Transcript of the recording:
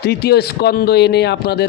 তৃতীয় স্কন্ধ এনে আপনাদের।